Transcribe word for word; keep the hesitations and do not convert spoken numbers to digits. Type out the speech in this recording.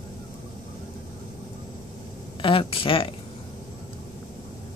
Okay.